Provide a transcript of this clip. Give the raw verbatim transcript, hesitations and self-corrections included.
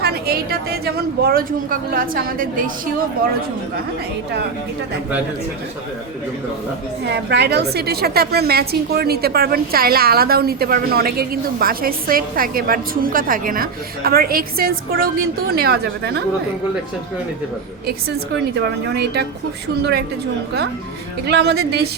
আর এইটাতে যেমন বড় ঝুমকাগুলো আছে, আমাদের দেশীয় বড় ঝুমকা, হ্যাঁ, এটা এটা দেখা। ব্রাইডাল সেটের সাথে আপনি ঝুমকাগুলো। হ্যাঁ, ব্রাইডাল সেটের সাথে আপনার ম্যাচিং করে নিতে পারবেন, চাইলে আলাদাও নিতে পারবেন। অনেকের কিন্তু বাসায় সেট থাকে বাট ঝুমকা থাকে না, আবার এক্সচেঞ্জ করেও কিন্তু নেওয়া যাবে, তাই না? পুরাতন গোল্ড এক্সচেঞ্জ করে নিতে পারবে। এক্সচেঞ্জ করে নিতে পারবেন। যেমন এটা খুব সুন্দর একটা ঝুমকা, এগুলো আমাদের দেশি।